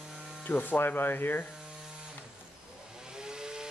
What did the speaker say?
Do a flyby here.